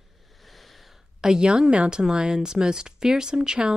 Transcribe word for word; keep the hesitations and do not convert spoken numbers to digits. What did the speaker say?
A young mountain lion's most fearsome challenge.